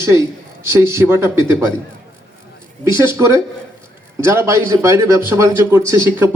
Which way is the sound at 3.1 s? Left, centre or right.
Centre.